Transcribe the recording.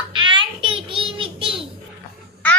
And TTVT.